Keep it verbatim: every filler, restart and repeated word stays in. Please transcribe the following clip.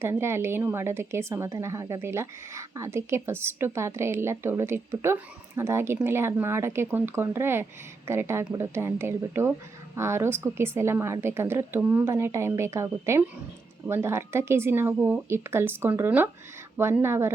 ಅಂತಂದರೆ ಅಲ್ಲೇನು ಮಾಡೋದಕ್ಕೆ ಸಮಾಧಾನ ಆಗೋದಿಲ್ಲ. ಅದಕ್ಕೆ ಫಸ್ಟು ಪಾತ್ರೆ ಎಲ್ಲ ತೊಳೆದಿಟ್ಬಿಟ್ಟು ಅದಾಗಿದ್ಮೇಲೆ ಅದು ಮಾಡೋಕ್ಕೆ ಕುಂತ್ಕೊಂಡ್ರೆ ಕರೆಕ್ಟ್ ಆಗಿಬಿಡುತ್ತೆ ಅಂತೇಳ್ಬಿಟ್ಟು. ರೋಸ್ ಕುಕ್ಕೀಸ್ ಎಲ್ಲ ಮಾಡಬೇಕಂದ್ರೆ ತುಂಬಾ ಟೈಮ್ ಬೇಕಾಗುತ್ತೆ. ಒಂದು ಅರ್ಧ ಕೆ ಜಿ ನಾವು ಹಿಟ್ಟು ಕಲಿಸ್ಕೊಂಡ್ರೂ ಒನ್ ಅವರ್.